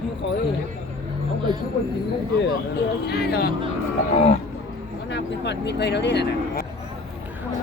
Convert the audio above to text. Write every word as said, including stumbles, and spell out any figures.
เขาไปชุบคนกินเจ๊ เขานับเป็นคนมีไปแล้วเนี่ยนะ